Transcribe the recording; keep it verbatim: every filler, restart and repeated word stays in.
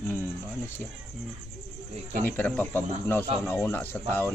Mm, ano siya. Kini pero papabugnaw sa una-una sa tao.